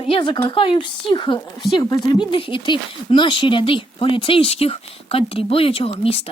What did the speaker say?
Я закликаю всіх безробітних іти в наші ряди поліцейських кантрібою цього міста.